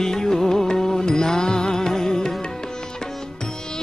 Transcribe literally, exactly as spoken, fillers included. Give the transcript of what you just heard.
নাই।